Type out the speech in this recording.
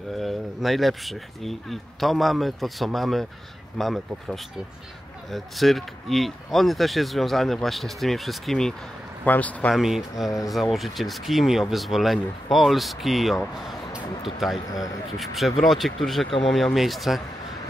Najlepszych. I to mamy, to co mamy, mamy po prostu cyrk i on też jest związany właśnie z tymi wszystkimi kłamstwami założycielskimi o wyzwoleniu Polski, o tutaj jakimś przewrocie, który rzekomo miał miejsce.